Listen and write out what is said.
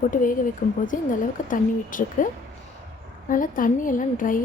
போட்டு வேக வைக்கும்போது இந்த அளவுக்கு தண்ணி விட்டுருக்கு. நல்லா தண்ணியெல்லாம் ட்ரை.